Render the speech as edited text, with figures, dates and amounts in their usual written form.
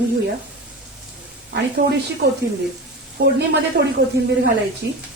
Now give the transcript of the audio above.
घेऊया आणि थोडीशी कोथिंबीर, फोडणीमध्ये थोडी कोथिंबीर घालायची.